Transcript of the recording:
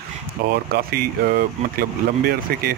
और काफ़ी मतलब लंबे अरसे के।